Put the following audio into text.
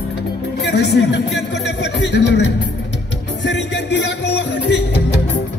Ngeen xam ko def ngeen ko defati. Déglu rek. Serigne Ngeen du yaa ko waxati.